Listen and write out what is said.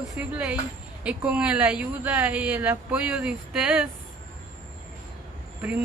Posible y con la ayuda y el apoyo de ustedes.